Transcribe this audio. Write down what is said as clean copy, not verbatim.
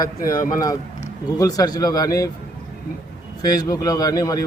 మన గూగుల్ సెర్చ్లో కానీ, ఫేస్బుక్లో కానీ మరియు.